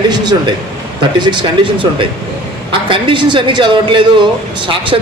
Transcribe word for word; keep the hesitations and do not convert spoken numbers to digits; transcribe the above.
Conditions ఉంటాయి, thirty six conditions ఉంటాయి. ఆ కండిషన్స్ అన్నీ చదవట్లేదు. సాక్షాత్.